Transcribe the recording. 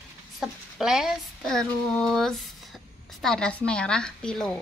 Splash, terus Stardust merah pilo.